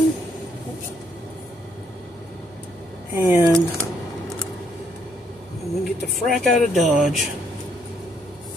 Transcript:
And I'm gonna get the frack out of Dodge.